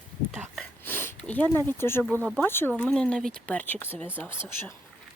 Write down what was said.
Так, я навіть вже була бачила, в мене навіть перчик зав'язався вже.